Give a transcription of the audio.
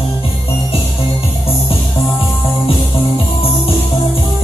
(no speech)